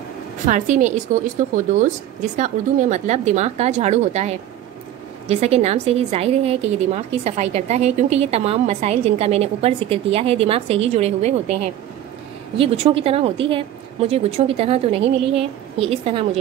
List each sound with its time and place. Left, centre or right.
0.5 s a woman's voice: right
12.5 s a woman's voice: right